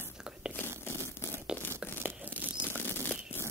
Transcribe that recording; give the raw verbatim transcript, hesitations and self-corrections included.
Scratch again. Scratch, scratch, scratch.